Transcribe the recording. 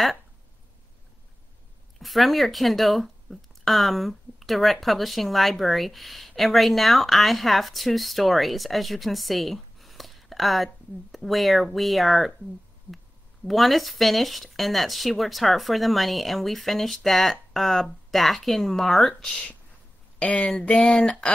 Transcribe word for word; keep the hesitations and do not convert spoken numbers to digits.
From your Kindle um, Direct Publishing Library. And right now I have two stories, as you can see, uh, where we are, one is finished, and that's She Works Hard for the Money, and we finished that uh, back in March. And then